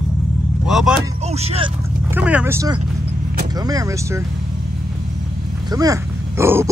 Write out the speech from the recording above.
Well, buddy, oh shit. Come here, mister. Come here, mister. Come here. Oh,